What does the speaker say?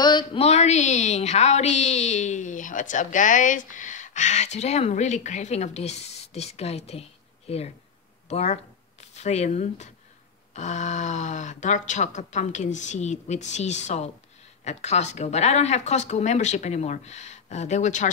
Good morning, howdy. What's up, guys? Today I'm really craving of this guy thing here. Barkthins dark chocolate pumpkin seed with sea salt at Costco. But I don't have Costco membership anymore. They will charge.